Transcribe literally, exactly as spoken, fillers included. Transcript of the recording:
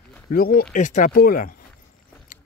Luego extrapola.